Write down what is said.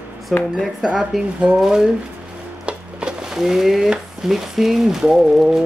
So, next sa ating haul is mixing bowl.